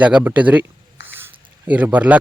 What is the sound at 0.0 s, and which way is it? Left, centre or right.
Speech, centre.